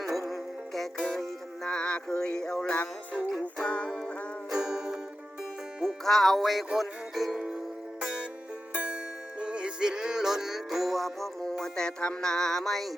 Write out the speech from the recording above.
หนุ่มแกเคยทำนาเคยเอาหลังสู้ฟ้า ปลูกข้าวให้คนกิน หนี้สินล้นตัวเพราะมัวแต่ทำนาไม่